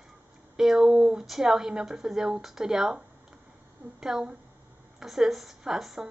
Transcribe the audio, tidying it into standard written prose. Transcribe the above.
Eu tirar o rímel pra fazer o tutorial. Então, vocês façam.